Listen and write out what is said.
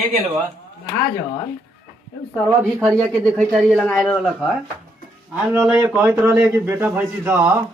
गेल बा। महाजन सरवा भिखरिया के देखै तारी लंग आयल रहलक है। आयल रहलै, कहैत रहलै कि बेटा भैंसी द।